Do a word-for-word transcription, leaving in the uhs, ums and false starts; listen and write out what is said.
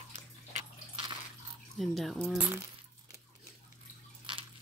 And that one.